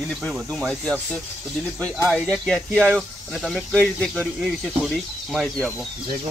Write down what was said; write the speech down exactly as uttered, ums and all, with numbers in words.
દિલીપભાઈ વધુ માહિતી આપશે. તો દિલીપભાઈ, આ આઈડિયા ક્યાંથી આવ્યો અને તમે કઈ રીતે કર્યું એ વિશે થોડી માહિતી આપો. જય.